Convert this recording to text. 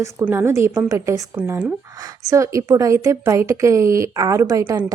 చేసుకున్నాను, దీపం పెట్టేసుకున్నాను. సో ఇప్పుడైతే బయటకి ఆరు బయట అంటారు.